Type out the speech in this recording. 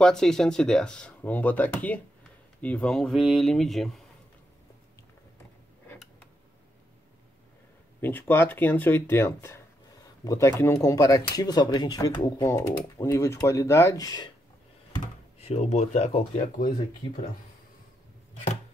24.610. Vamos botar aqui e vamos ver ele medir. 24.580. Vou botar aqui num comparativo só pra gente ver o nível de qualidade. Deixa eu botar qualquer coisa aqui pra...